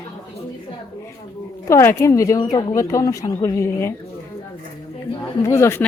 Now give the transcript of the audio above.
তোরা কেমনি রে তো গুবাতে অনুষ্ঠান করবি রে, বুঝস না।